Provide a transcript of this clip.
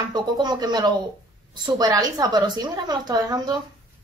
Tampoco como que me lo super alisa, pero sí, mira, me lo está dejando.